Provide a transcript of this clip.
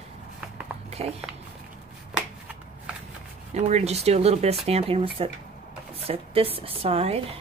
Okay. And we're going to just do a little bit of stamping. I'm going to set this aside.